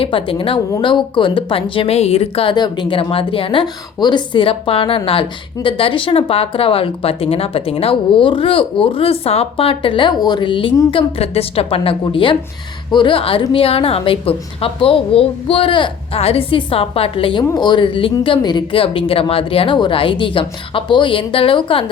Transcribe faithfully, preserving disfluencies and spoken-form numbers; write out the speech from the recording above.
பார்த்திங்கன்னா உணவுக்கு வந்து பஞ்சமே இருக்காது அப்படிங்கிற மாதிரியான ஒரு சிறப்பான நாள். இந்த தரிசனம் பார்க்குறவாளுக்கு பார்த்திங்கன்னா பார்த்திங்கன்னா ஒரு ஒரு சாப்பாட்டில் ஒரு லிங்கம் பிரதிஷ்டை பண்ணக்கூடிய ஒரு அருமையான அமைப்பு. அப்போது ஒவ்வொரு அரிசி சாப்பாட்டிலையும் ஒரு லிங்கம் இருக்குது அப்படிங்கிற மாதிரியான ஒரு ஐதீகம். அப்போது எந்த அளவுக்கு அந்த